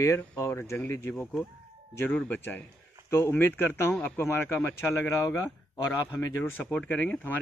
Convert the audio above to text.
पेड़ और जंगली जीवों को ज़रूर बचाएं। तो उम्मीद करता हूँ आपको हमारा काम अच्छा लग रहा होगा और आप हमें ज़रूर सपोर्ट करेंगे। तो हमारे।